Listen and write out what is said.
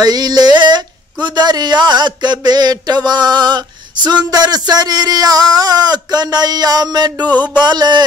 अइले कुदरिया के बेटवा, सुंदर शरीरिया कन्हैया में डूबल।